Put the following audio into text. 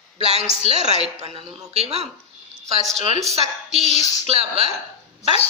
பிளாங்க்ஸில் right பண்ணணும். ஓகேவா? First one, Sakthi is clever but